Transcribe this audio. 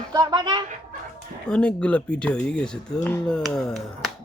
করবা না। অনেকগুলো পিঠে হয়ে গেছে তো।